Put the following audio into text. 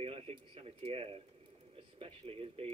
I think Samitier especially has been.